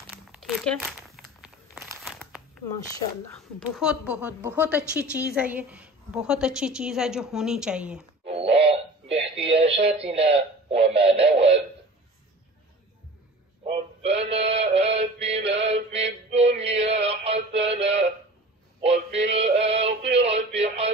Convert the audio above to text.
ठीक है, माशाअल्लाह बहुत बहुत बहुत अच्छी चीज़ है ये, बहुत अच्छी चीज़ है जो होनी चाहिए। الله باحتياجاتنا وما نود. ربنا آتنا في الدنيا حسنة وفي الآخرة.